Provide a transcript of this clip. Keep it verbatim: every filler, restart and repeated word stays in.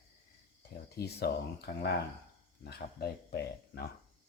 แถวที่ สอง ข้างล่างนะครับได้ แปด เนาะ